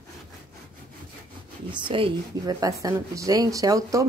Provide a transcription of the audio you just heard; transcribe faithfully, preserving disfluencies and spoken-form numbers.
Isso aí, e vai passando. Gente, é automático.